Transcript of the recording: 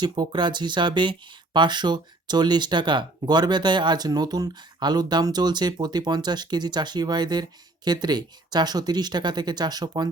পোখরাজ হিসাবে 540 টাকা। গড়বেতায় আজ নতুন আলুর দাম চলছে প্রতি 50 কেজি চাষি ভাইদের ক্ষেত্রে 430 টাকা থেকে 450।